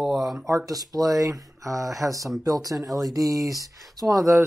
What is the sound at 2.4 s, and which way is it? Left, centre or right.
Speech, right.